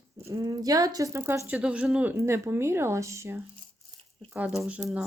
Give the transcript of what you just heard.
Я, чесно кажучи, довжину не поміряла ще. Яка довжина?